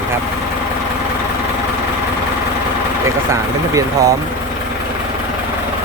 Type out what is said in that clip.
ครับ เอกสารเป็นทะเบียนพร้อม